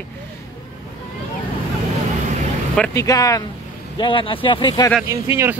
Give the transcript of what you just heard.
Pertigaan Jalan Asia Afrika dan Insinyur.